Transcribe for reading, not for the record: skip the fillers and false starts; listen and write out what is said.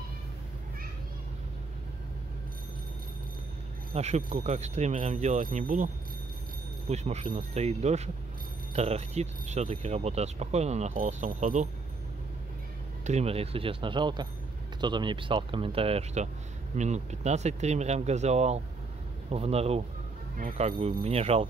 Ошибку как с триммером делать не буду. Пусть машина стоит дольше, тарахтит, все-таки работает спокойно, на холостом ходу. Триммер, если честно, жалко. Кто-то мне писал в комментариях, что минут 15 триммером газовал в нору. Ну, как бы мне жалко.